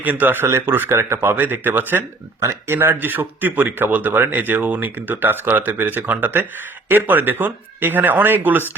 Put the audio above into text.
কিন্তু আসলে পুরস্কার একটা পাবে। দেখতে পাচ্ছেন, মানে এনার্জি শক্তি পরীক্ষা বলতে পারেন। এই যে উনি কিন্তু টাচ করাতে পেরেছে ঘন্টাতে। এরপরে দেখুন এখানে অনেকগুলো।